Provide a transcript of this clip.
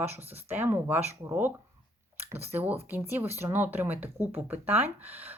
Вашу систему, ваш урок, то в кінці ви все одно отримаєте купу питань.